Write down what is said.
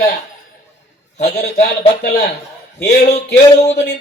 ಹಗರ ಕಾಲ ಬತ್ತಲ್ಲ, ಹೇಳು ಕೇಳುವುದು.